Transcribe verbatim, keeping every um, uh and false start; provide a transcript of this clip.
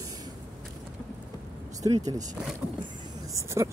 Встретились.